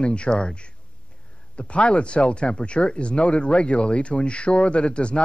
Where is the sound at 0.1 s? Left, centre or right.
Left.